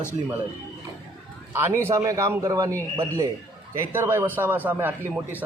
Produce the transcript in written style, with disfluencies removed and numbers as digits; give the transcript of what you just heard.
અસલી મળે. આની સામે કામ કરવાની બદલે ચૈતરભાઈ વસાવા સામે આટલી મોટી.